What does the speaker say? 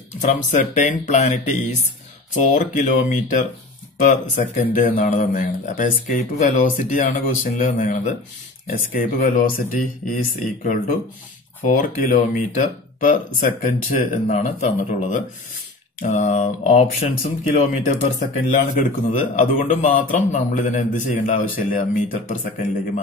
From certain planet is 4 kilometre per second എന്നാണ് തന്നേക്കുന്നത്. അപ്പൊ escape velocity ആണ് ക്വസ്റ്റ്യനിൽ തന്നേക്കുന്നത്. Escape velocity is equal to 4 kilometre per second എന്നാണ് തന്നിട്ടുള്ളത്. ഓപ്ഷൻസും കിലോമീറ്റർ പെർ സെക്കൻഡിലാണ് കിടക്കുന്നത്. അതുകൊണ്ട് മാത്രം നമ്മൾ ഇതിനെ എന്ത് ചെയ്യേണ്ട ആവശ്യമില്ല, മീറ്റർ പെർ സെക്കൻഡിലേക്ക്.